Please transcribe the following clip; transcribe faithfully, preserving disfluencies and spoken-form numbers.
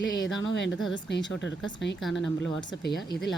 ഏതാണോ വേണ്ടത് അത് സ്ക്രീൻഷോട്ട് എടുക്കുക, സ്ക്രീനിൽ കാണുന്ന നമ്പറിൽ വാട്സപ്പ് ചെയ്യുക. ഇത്.